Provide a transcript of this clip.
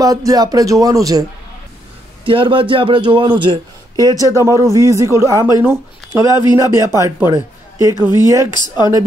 ત્યારબાદ જે આપણે જોવાનું છે એ છે તમારું વી is equal to આ મહિનું. હવે આ વીના બે પાર્ટ પડે, એક વી એક્સ અને.